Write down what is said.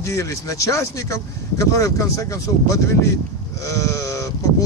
Надеялись на частников, которые в конце концов подвели по